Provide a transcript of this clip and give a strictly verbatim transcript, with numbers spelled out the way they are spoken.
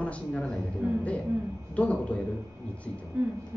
なしにならないだけなので、うん。どんなことをやるについても。うん。